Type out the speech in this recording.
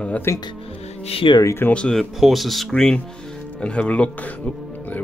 I think here you can also pause the screen and have a look. Oh, there.